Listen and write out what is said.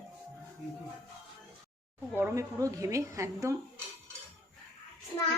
গরমে পুরো ঘেমে একদম।